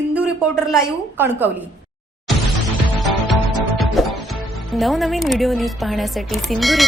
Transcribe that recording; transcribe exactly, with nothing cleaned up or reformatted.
Sindhu reporter live, Kankavli. नवनवीन video news पाहण्यासाठी सिंधू.